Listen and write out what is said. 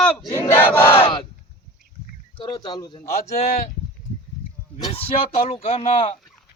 જિંદાબાદ. કરો ચાલુ છે. આજે વિંછિયા તાલુકાના.